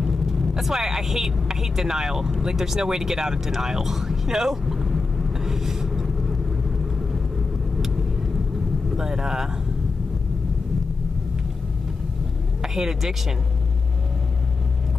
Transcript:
That's why I hate denial. Like, there's no way to get out of denial, you know? But, I hate addiction.